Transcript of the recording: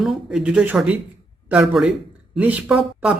এই দুটোই সঠিক। তারপরে নিষ্পাপ।